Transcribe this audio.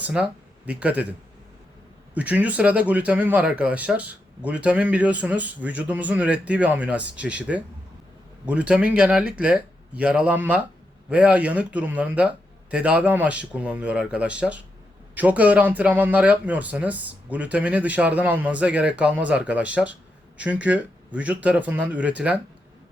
Dikkat edin. Üçüncü sırada glutamin var arkadaşlar. Glutamin biliyorsunuz vücudumuzun ürettiği bir amino asit çeşidi. Glutamin genellikle yaralanma veya yanık durumlarında tedavi amaçlı kullanılıyor arkadaşlar. Çok ağır antrenmanlar yapmıyorsanız glutamini dışarıdan almanıza gerek kalmaz arkadaşlar. Çünkü vücut tarafından üretilen